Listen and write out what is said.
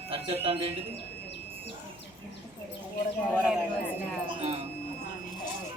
తడి చెత్త అంటే ఏంటిది?